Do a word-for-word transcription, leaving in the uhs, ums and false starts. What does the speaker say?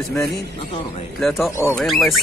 ثمانين ثلاثة وأربعين. ثلاثة وأربعين. الله.